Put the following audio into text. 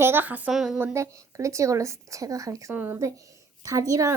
제가 각성한 건데 glitch 걸렸을 때 제가 각성한 건데 다리랑.